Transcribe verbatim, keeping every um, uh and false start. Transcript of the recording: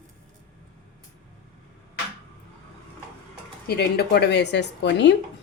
ఈ రెండు కూడా వేసేసుకొని.